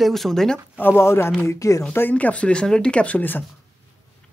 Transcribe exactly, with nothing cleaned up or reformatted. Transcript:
उस हुँदैन। अब अरू हामी के हेरौँ त, इन्क्याप्सुलेसन र डिक्याप्सुलेसन।